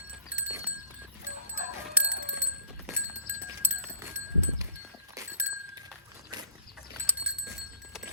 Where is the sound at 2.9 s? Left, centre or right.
Centre.